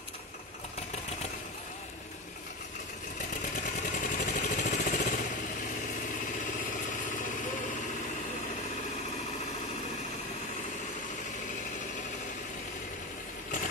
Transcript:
(no speech)